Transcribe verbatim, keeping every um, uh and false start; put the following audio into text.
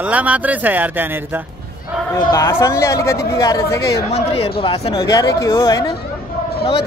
हल्ला मात्रै छ यार त्यहाँनिर त। यो भाषणले अलिकति बिगारेछ क्या, यो मन्त्रीहरूको भाषण हो क्या अरे के हो होइन, नभए।